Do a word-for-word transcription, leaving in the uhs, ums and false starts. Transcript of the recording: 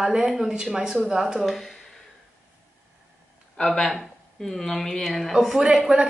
Non dice mai soldato. Vabbè, non mi viene adesso. Oppure quella.